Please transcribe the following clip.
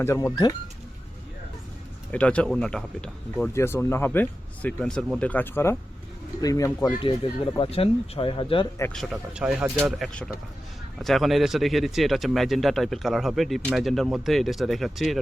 মধ্যে এটা হচ্ছে ওড়নাটা হবে, এটা গর্জিয়াস ওড়না হবে, সিকোয়েন্সের মধ্যে কাজ করা, প্রিমিয়াম কোয়ালিটি এই ড্রেসগুলো পাচ্ছেন 6100 টাকা, 6100 টাকা। আচ্ছা, এখন এই ড্রেসটা দেখিয়ে দিচ্ছি। এটা হচ্ছে ম্যাজেন্ডা টাইপের কালার হবে, ডিপ ম্যাজেন্ডার মধ্যে এই ড্রেসটা দেখাচ্ছি। এটা।